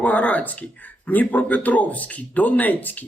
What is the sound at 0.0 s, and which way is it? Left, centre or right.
A man's voice, left.